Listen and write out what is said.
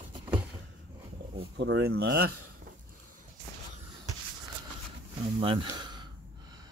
But we'll put her in there and then